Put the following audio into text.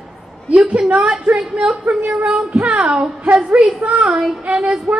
You cannot drink milk from your own cow, has resigned and is working.